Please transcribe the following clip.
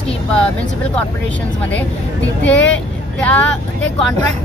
Municipal कॉर्पोरेशन्समध्ये, तिथे ते contract.